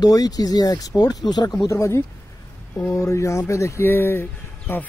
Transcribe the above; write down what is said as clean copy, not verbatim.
दो ही चीज़ें हैं, एक स्पोर्ट्स, दूसरा कबूतरबाजी। और यहाँ पे देखिए काफ़ी।